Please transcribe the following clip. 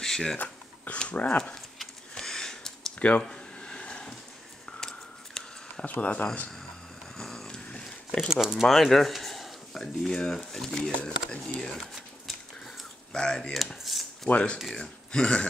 Shit. Crap. Go. That's what that does. Thanks for the reminder. Idea, idea, idea. Bad idea. What is? Idea.